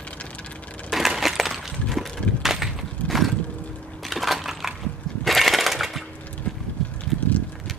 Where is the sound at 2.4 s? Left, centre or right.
Centre.